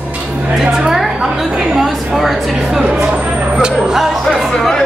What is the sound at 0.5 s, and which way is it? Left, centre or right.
A woman's voice, centre.